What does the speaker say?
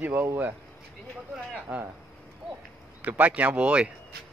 无有啊。啊，就摆行无的。